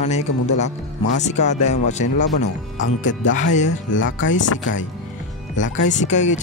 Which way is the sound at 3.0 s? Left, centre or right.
Left.